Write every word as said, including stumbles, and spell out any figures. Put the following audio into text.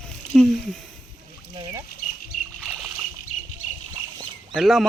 எல்லாம்.